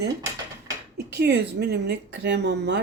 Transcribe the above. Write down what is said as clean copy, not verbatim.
200 milimlik kremam var.